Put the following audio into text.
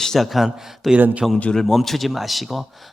시작한 또 이런 경주를 멈추지 마시고.